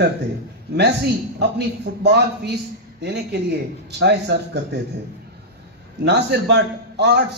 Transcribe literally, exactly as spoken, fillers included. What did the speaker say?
थे। मैसी अपनी football fees देने के लिए चाय सर्व करते थे। नासिर भट्ट आठ।